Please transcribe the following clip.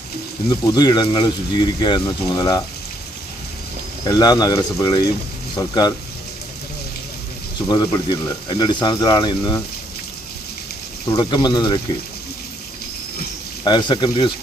ഇന്ന് പൊതു ഇടങ്ങൾ ശുചീകരിക്കുക എന്ന ചുമതല എല്ലാ നഗരസഭകളെയും സർക്കാർ ചുമതലപ്പെടുത്തിയിട്ടുള്ളത്. അതിന്റെ അടിസ്ഥാനത്തിലാണ് ഇന്ന് തുടക്കം എന്ന നിലയ്ക്ക് ഹയർ സെക്കൻഡറി.